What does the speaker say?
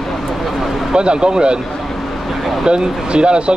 关厂工人跟其他的生。